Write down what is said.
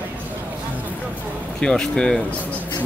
Kjo është.